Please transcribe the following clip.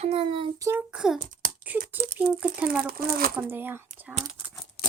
하나는 핑크, 큐티 핑크 테마로 꾸며볼 건데요. 자,